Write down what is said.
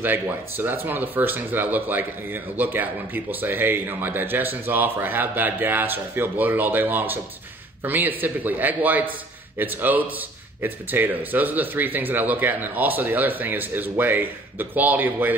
Egg whites. So that's one of the first things that I look at when people say, hey, you know, my digestion's off, or I have bad gas, or I feel bloated all day long. So for me, it's typically egg whites, it's oats, it's potatoes. Those are the three things that I look at. And then also the other thing is whey, the quality of whey.